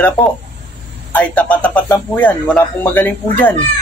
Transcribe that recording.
Po ay tapat-tapat lang po yan. Wala pong magaling po dyan.